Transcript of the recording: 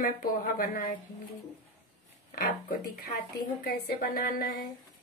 मैं पोहा बनाऊंगी, आपको दिखाती हूँ कैसे बनाना है।